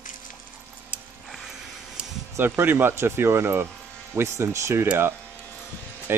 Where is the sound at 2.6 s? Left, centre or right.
Right.